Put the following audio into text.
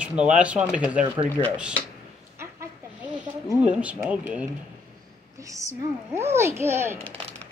From the last one because they were pretty gross. I like them. They were Ooh, them smell good. They smell really good.